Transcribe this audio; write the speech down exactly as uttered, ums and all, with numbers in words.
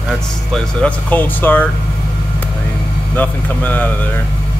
That's, like I said, that's a cold start. I mean, nothing coming out of there.